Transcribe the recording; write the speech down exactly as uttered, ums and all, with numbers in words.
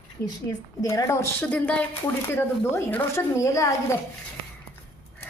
ಇಷ್ಟು ಇದು ಎರಡು ವರ್ಷದಿಂದ ಕೂಡಿಟ್ಟಿರೋ ದುಡ್ಡು, ಎರಡು ವರ್ಷದ ಮೇಲೆ ಆಗಿದೆ.